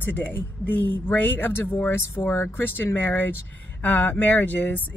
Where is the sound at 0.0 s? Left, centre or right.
Left.